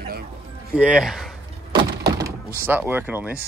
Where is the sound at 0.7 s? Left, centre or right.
Centre.